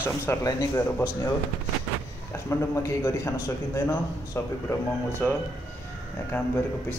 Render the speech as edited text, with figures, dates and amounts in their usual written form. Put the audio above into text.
सर्लाही नै गएर बस्ने हो। काठमाडौँमा केही गरी खान सकिँदैन, सबै कुरा महँगो छ। यहाँ काम गरेको पैसा।